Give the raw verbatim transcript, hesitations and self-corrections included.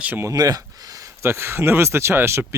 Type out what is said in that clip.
Бачимо, не, так, не вистачає, щоб.